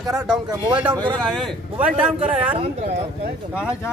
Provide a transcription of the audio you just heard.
करा, डाउन करा, mobile down करा, मोबाइल डाउन करा यार।